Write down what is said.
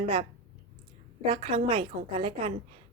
แบบ รักครั้งใหม่ของกันและกัน